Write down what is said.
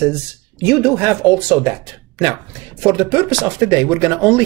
You do have also that. Now, for the purpose of today, we're going to only